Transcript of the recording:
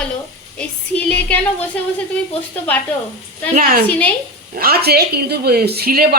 বলো, এই শিলে কেন বসে বসে তুমি পোস্ত বাটো? তার না। মিক্সি নেই? আছে, কিন্তু শিলে।